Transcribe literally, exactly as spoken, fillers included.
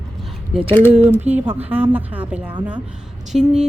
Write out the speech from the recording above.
เดี๋ยวจะลืมพี่พอข้ามราคาไปแล้วนะ ชิ้นนี้